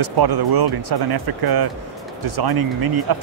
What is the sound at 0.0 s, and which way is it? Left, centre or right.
Speech, right.